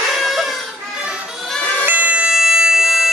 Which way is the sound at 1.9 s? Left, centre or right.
Right.